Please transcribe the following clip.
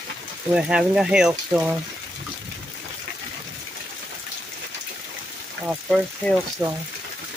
We're having a hailstorm. Our first hailstorm.